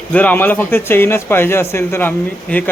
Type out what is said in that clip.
जर आम्हाला फक्त चेनच पाहिजे असेल तर आम्ही हे.